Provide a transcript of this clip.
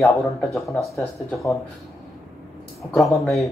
আবরণটা যখন আস্তে আস্তে যখন ক্রমান্বয়ে।